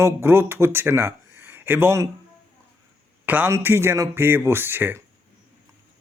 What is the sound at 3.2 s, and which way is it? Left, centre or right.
A man's voice, right.